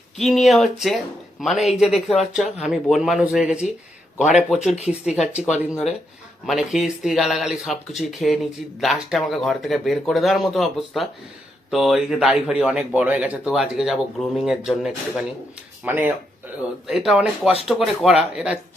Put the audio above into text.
কি নিয়ে হচ্ছে, মানে এই যে দেখতে পাচ্ছ আমি বোন মানুষ হয়ে গেছি। ঘরে প্রচুর খিস্তি খাচ্ছি কদিন ধরে, মানে খিস্তি গালাগালি সব কিছুই খেয়ে নিচ্ছি, লাস্টে আমাকে ঘর থেকে বের করে দেওয়ার মতো অবস্থা। তো এই যে দাড়ি ফাড়ি অনেক বড় হয়ে গেছে, তো আজকে যাবো গ্রুমিং এর জন্য একটুখানি, মানে এটা অনেক কষ্ট করে করা, এটা।